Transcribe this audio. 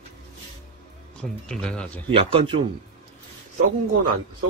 그건 좀 내놔야지. 약간 좀 썩은 건 안,